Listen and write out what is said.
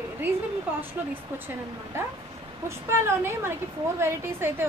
Reasonable కాస్ట్లో తీసుకొచ్చాను అనమాట. పుష్పలోనే మనకి 4 వెరైటీస్ అయితే.